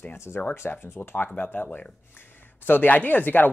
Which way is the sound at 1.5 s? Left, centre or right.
Left.